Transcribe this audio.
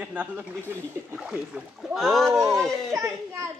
না লুঙ্গি খুলি। ও।